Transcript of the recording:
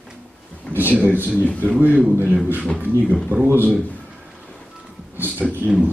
Беседуется не впервые. У Нелли вышла книга прозы с таким